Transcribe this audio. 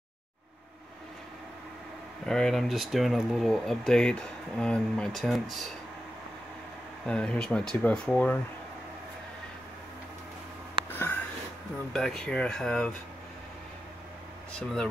Alright, I'm just doing a little update on my tents. Here's my 2x4. Back here I have some of the